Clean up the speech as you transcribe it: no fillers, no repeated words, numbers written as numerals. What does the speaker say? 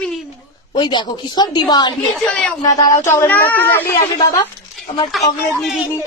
ওই দেখো কি সব ডিমান্ড। না দাঁড়াও, চকলেট তুলে নি আমি বাবা, আমার চকলেট নিবি।